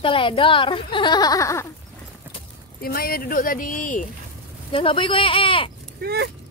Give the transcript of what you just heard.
Teledor. Di ma yo duduak tadi? Jan sabuik ko, eh.